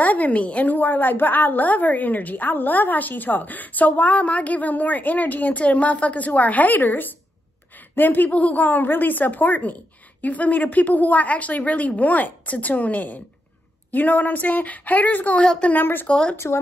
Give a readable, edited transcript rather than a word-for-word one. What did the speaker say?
Loving me and who are like, but I love her energy. I love how she talks. So why am I giving more energy into the motherfuckers who are haters than people who gonna really support me? You feel me? The people who I actually really want to tune in. You know what I'm saying? Haters gonna help the numbers go up too.